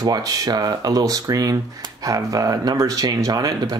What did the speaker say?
Watch a little screen have numbers change on it depending.